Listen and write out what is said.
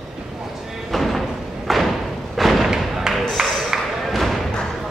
Nice.